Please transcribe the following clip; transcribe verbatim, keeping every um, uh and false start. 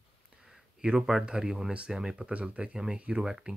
Hero पार्टधारी होने से हमें पता चलता है कि हमें हीरो एक्टिंग।